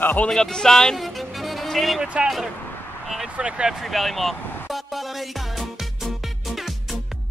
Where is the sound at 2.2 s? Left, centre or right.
Centre.